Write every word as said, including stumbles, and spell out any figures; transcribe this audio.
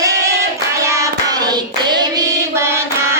કાયા મારી કેવી બના.